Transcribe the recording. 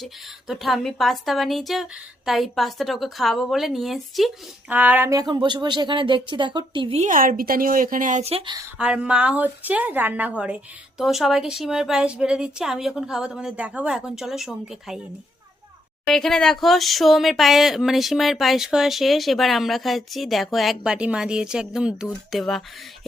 তো ঠাম্মি পাস্তা বানিয়েছে, তাই পাস্তাটা ওকে খাওয়াবো বলে নিয়ে এসেছি। আর আমি এখন বসে বসে এখানে দেখছি, দেখো টিভি, আর বিতানিও এখানে আছে, আর মা হচ্ছে রান্নাঘরে। তো সবাইকে সিমাইয়ের পায়েস বেড়ে দিচ্ছে, আমি যখন খাবো তোমাদের দেখাবো। এখন চলো সোমকে খাইয়ে নিই। এখানে দেখো সোমের পায়ে মানে সীমায়ের পায়েস খাওয়া শেষ, এবার আমরা খাচ্ছি। দেখো এক বাটি মা দিয়েছে একদম দুধ দেওয়া।